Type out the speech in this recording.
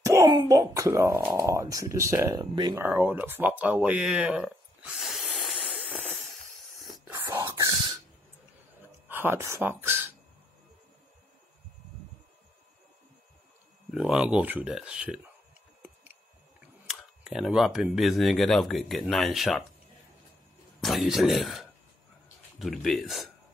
Bumboclaat. She just said, bring her out the fuck away here. The fox. Hot fox. You don't want to go through that shit. Kind of rapping business, get up, get 9 shot. For you to live. Do the biz.